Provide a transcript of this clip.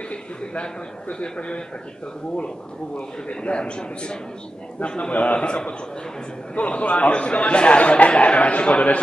Picit lehet, hogy középre jöjjetek itt a gugolók középre. Nem olyan csapatot. Gyere át a másik oldalra.